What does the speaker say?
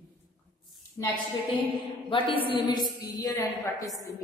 Next بیٹے، what is limit superior and what is limit